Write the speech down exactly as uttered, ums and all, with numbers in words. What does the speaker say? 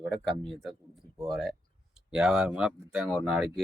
விட கம்மியாக தான் கொடுத்துட்டு போகிறேன். வியாபாரமாக அப்படித்தாங்க ஒரு நாளைக்கு.